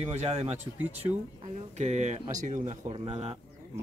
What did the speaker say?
Ya de Machu Picchu, que ha sido una jornada.